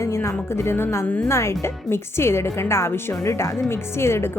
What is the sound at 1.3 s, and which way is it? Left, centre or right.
Speech, left.